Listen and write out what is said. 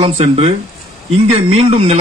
சென்று இங்கே மீண்டும்.